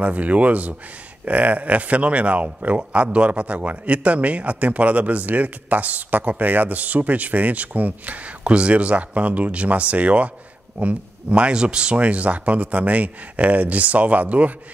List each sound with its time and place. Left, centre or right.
0.0 s a man's voice: right